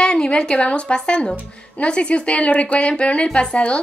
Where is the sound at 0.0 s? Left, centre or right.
Centre.